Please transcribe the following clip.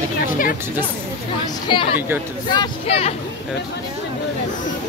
You can go to this. You can go to this.